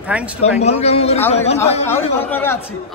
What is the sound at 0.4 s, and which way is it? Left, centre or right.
Speech, centre.